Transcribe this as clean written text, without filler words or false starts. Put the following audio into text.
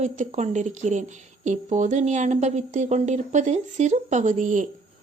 கொண்டிருக்கிறேன். இப்போது நீ அனுபவித்துக் கொண்டிருப்பது சிறு பகுதியே.